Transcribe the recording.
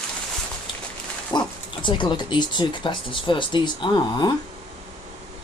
Well, I'll take a look at these two capacitors first. These are